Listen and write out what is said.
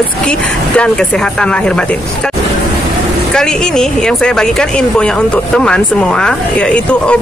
Rezeki dan kesehatan lahir batin. Kali ini yang saya bagikan infonya untuk teman semua, yaitu